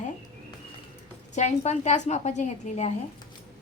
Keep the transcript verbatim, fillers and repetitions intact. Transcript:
चैन पण त्याच मापाची घेतलेली आहे.